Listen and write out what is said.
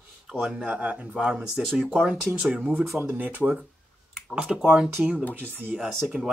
on environments there. So you quarantine, so you remove it from the network. After quarantine, which is the second one,